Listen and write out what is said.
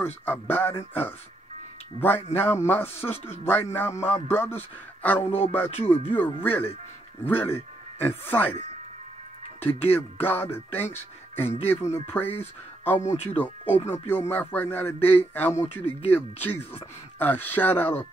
Abide in us. Right now, my sisters, right now, my brothers, I don't know about you, if you're really, really excited to give God the thanks and give him the praise, I want you to open up your mouth right now today. I want you to give Jesus a shout out of